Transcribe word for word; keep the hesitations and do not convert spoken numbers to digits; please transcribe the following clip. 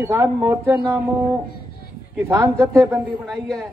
किसान मोर्चे नामू किसान जत्थेबंदी बनाई है।